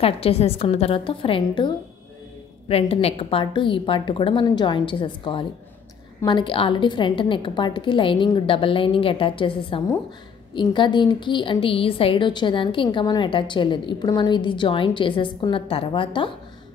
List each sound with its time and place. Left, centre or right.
0.0 s a woman's voice: left
2.7 s a woman's voice: left